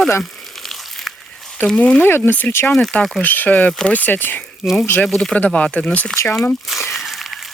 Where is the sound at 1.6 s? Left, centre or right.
Left.